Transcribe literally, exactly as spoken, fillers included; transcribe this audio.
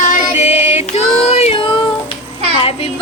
Birthday to you. Happy.